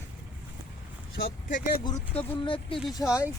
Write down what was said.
সব থেকে গুরুত্বপূর্ণ একটি বিষয়।